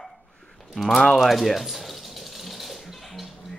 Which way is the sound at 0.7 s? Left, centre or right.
Centre.